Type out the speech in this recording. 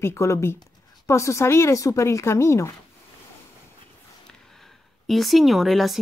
Piccolo B. Posso salire su per il camino. Il signore e la